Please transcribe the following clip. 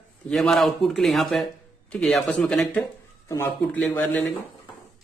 ये हमारा आउटपुट के लिए यहाँ पे, ठीक है, ये आपस में कनेक्ट है, तो हम आउटपुट के लिए एक वायर ले लेंगे।